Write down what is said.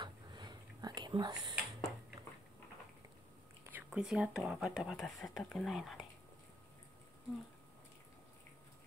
あげます。食事後はバタバタさせたくないので。